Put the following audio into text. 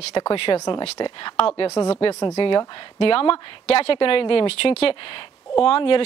İşte koşuyorsun, işte atlıyorsun, zıplıyorsun diyor ama gerçekten öyle değilmiş. Çünkü o an yarış.